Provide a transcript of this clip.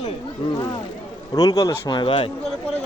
Role কলের সময় ভাই।